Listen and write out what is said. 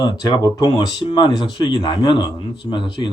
제가 보통 10만 이상 수익이 나면은 10만 이상 수익이.